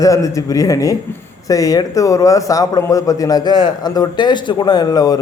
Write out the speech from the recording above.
தான் இருந்துச்சு பிரியாணி. சரி, எடுத்து ஒரு வாரம் சாப்பிடும் போது பார்த்தீங்கன்னாக்கா அந்த ஒரு டேஸ்ட்டு கூட இல்லை. ஒரு